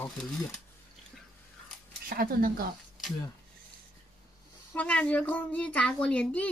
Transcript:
可以。啥都能搞。对呀。我感觉空气炸锅连地。